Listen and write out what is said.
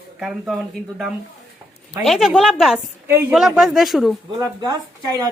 কারণ তখন কিন্তু দাম। এই যে গোলাপ গাছ, এই যে গোলাপ গাছ দিয়ে শুরু। গোলাপ গাছ 4000।